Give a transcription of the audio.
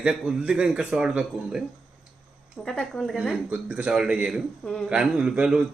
అయితే కొద్దిగా ఇంకా సాల్ట్ తక్కువ ఉంది. ఇంకా తక్కువ ఉంది కదా, కొద్దిగా సాల్ట్ వేయాలి. కానీ ఉల్లిపాయలు.